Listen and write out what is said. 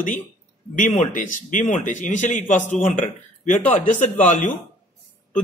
The beam voltage. Beam voltage initially it was 200. We have to adjust that value to